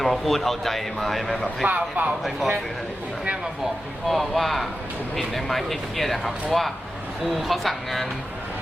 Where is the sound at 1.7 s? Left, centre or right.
Right.